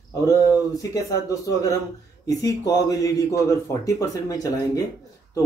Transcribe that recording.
और उसी के साथ दोस्तों अगर हम इसी कॉब एलईडी को अगर 40% में चलाएंगे तो